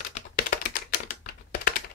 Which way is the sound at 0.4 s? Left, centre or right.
Left.